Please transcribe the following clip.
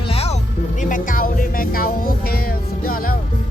แล้ว นี่แม่เกา นี่แม่เกา โอเค สุดยอดแล้ว